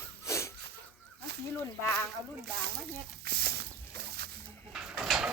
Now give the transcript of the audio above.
เอาสีรุ่นบาง เอารุ่นบางมาเฮ็ด